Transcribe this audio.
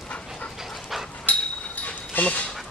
Kom maar.